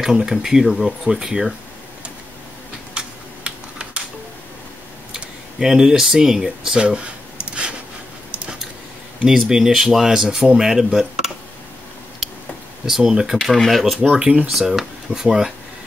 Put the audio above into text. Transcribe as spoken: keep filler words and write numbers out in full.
On the computer real quick here, and it is seeing it, so it needs to be initialized and formatted, but just wanted to confirm that it was working. So before I